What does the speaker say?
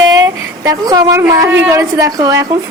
দেখো আমার মা কি করেছে, দেখো এখন।